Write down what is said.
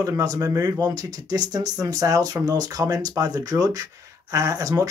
And Mazher Mahmood wanted to distance themselves from those comments by the judge as much